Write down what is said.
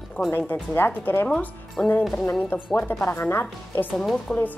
con la intensidad que queremos, un entrenamiento fuerte para ganar ese músculo y